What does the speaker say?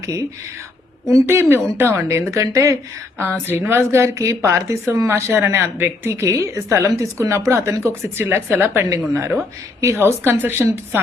ఉంటే మేము ఉంటామండి. ఎందుకంటే శ్రీనివాస్ గారికి పార్వతీశం మాషార్ అనే వ్యక్తికి స్థలం తీసుకున్నప్పుడు అతనికి ఒక 60 lakhs ఎలా పెండింగ్ ఉన్నారు. ఈ హౌస్ కన్స్ట్రక్షన్.